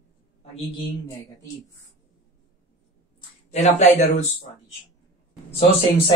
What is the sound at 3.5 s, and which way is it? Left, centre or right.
Speech, left.